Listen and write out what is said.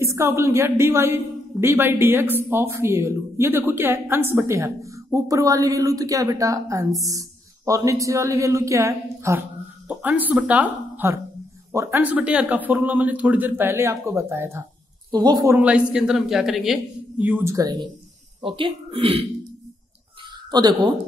इसका अवकलन किया d by d x of ये वैल्यू। ये देखो क्या है, अंश बटे हर, ऊपर वाली वैल्यू तो क्या है बेटा अंश, और नीचे वाली वैल्यू क्या है हर, तो अंश बटा हर। और अंश बटे हर का फॉर्मूला मैंने थोड़ी देर पहले आपको बताया था, तो वो फॉर्मूला इसके अंदर हम क्या करेंगे, यूज करेंगे। ओके, तो देखो।